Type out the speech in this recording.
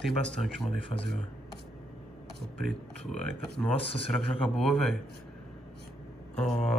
Tem bastante, mandei fazer, ó. O preto. Ai, nossa, será que já acabou, velho? Ó.